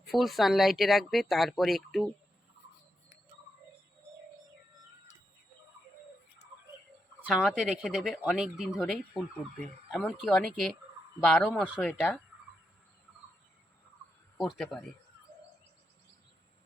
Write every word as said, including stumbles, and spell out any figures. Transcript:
ফুল সানলাইটে রাখবে, তারপরে একটু ছাওয়াতে রেখে দেবে, অনেক দিন ধরেই ফুল ফুটবে। এমনকি অনেকে বারো মাসও এটা করতে পারে।